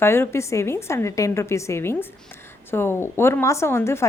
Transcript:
5 rupees savings and 10 rupees savings. So ஒரு மாதம் வந்து 5.